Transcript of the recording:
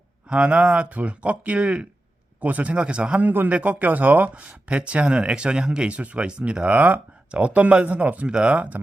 하나, 둘 꺾일 곳을 생각해서 한 군데 꺾여서 배치하는 액션이 한 개 있을 수가 있습니다. 자, 어떤 말든 상관없습니다. 자,